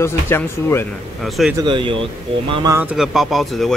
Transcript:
都是江苏人啊，所以这个有我妈妈这个包包子的味。